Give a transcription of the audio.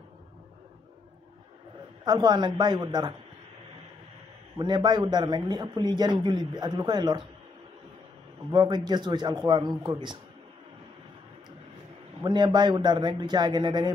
Alxuraan nag bàyyiwul dara. Bu ne bàyyiwul dara nag, li ëpp liy jariñ jullit bi ak lu koy lor, boo ko gëstoo ci alxuraan mu ko gis. Bu ne bàyyiwul dara nag, du caage ne da ngay.